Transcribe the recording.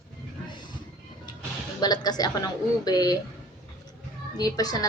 Nagbalat kasi ako ng ube. Hindi pa siya.